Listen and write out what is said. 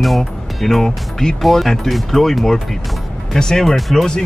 People and to employ more people. Kasi we're closing.